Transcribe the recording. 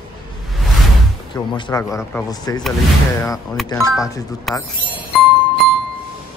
Que eu vou mostrar agora pra vocês ali, que é onde tem as partes do táxi.